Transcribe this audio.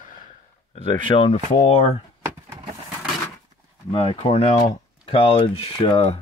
As I've shown before, my Cornell College